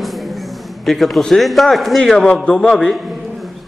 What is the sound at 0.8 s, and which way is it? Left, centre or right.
A man's voice, centre.